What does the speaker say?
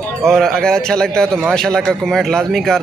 और अगर अच्छा लगता है तो माशाल्लाह का कमेंट लाजमी कर।